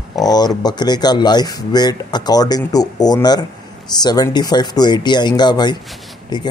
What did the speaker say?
और बकरे का live weight according to owner 75 to 80 आएगा भाई, ठीक है।